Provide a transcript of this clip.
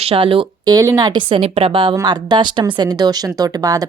ఏలినాటి శని ప్రభావం, అర్ధాష్టమ శని దోషంతో బాధ.